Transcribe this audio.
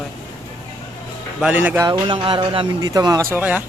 Bali, nag-unang araw namin dito mga kasuki ha.